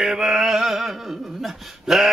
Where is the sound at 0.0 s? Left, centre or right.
Centre.